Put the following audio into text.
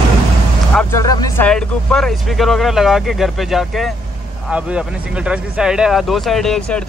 अब चल रहे हैं अपनी साइड के ऊपर स्पीकर वगैरह लगा के घर पे जाके। अब अपनी सिंगल ट्रक की साइड है, दो साइड है, एक साइड।